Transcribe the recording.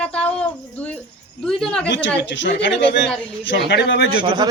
তাও 2 দিনও গেছে না, বুঝছি, 2 দিনও গেছে না রিলিফ। সরকারিভাবে যতটুকু।